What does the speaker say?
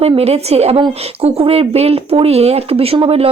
মেরেছে এবং কুকুরের বেল্ট পরিয়ে একটা ভীষণভাবে।